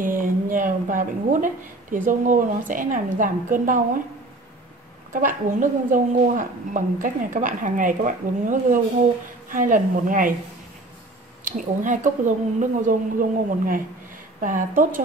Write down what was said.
Nhờ vào bệnh gút ấy thì dâu ngô nó sẽ làm giảm cơn đau ấy. Các bạn uống nước dâu ngô bằng cách là các bạn hàng ngày các bạn uống nước dâu ngô 2 lần một ngày, uống 2 cốc nước dâu ngô một ngày và tốt cho.